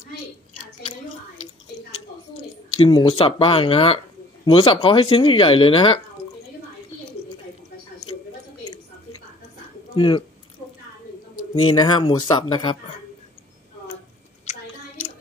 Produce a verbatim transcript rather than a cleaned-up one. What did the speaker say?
กินหมูสับบ้างนะฮะหมูสับเขาให้ชิ้นใหญ่ๆเลยนะฮะ นี่ นี่นะฮะหมูสับนะครับ